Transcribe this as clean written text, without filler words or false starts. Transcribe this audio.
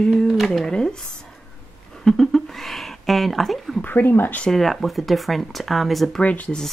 There it is. And I think you can pretty much set it up with the different, there's a bridge, there's a